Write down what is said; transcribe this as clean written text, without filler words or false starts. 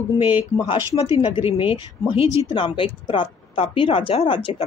में एक महाष्मती नगरी में महीजीत नाम का एक प्रतापी राजा राज्य करता।